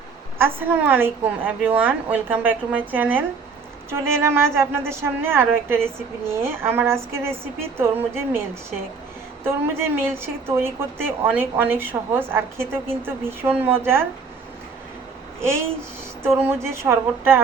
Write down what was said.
আসসালামু আলাইকুম everyone, welcome back to my channel. চলে এলাম আজ আপনাদের সামনে আরও একটা রেসিপি নিয়ে। আমার আজকের রেসিপি তরমুজের মিল্কশেক। তরমুজের মিল্কশেক তৈরি করতে অনেক অনেক সহজ আর খেতেও কিন্তু ভীষণ মজার। এই তরমুজের শরবতটা।